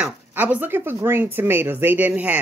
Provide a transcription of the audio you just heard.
I was looking for green tomatoes. They didn't have.